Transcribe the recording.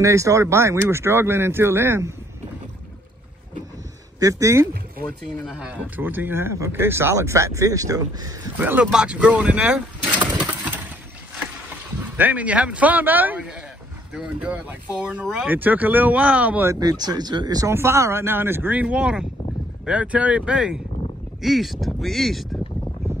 They started biting. We were struggling until then. 15? 14 and a half. 14 and a half. Okay, solid fat fish though. We got a little box growing in there. Damon, you having fun, baby? Oh, yeah. Doing good. Like 4 in a row. It took a little while, but it's on fire right now in this green water. Barataria Bay. East. We east.